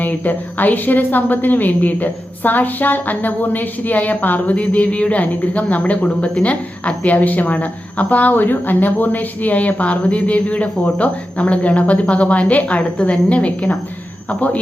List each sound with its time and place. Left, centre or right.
0.0 s a woman's voice: left